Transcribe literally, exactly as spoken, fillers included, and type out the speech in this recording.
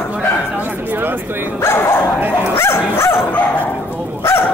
Mislim, i ono stoji.